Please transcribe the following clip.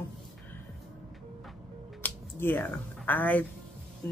Yeah, I